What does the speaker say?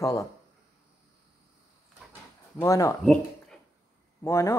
Collar. Why not? Why not?